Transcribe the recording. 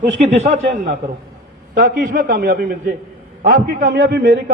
उसकी दिशा चेंज ना करो, ताकि इसमें कामयाबी मिल जाए। आपकी कामयाबी मेरी।